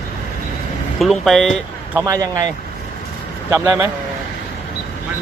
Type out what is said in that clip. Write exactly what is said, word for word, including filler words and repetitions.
คุณลุงไปเขามายังไง จำได้ไหม